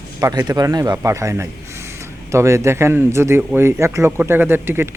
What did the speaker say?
পাঠাইতে পারে নাই বা পাঠায় নাই। তবে দেখেন, যদি ওই 1 লক্ষ টাকা দিয়ে টিকিট।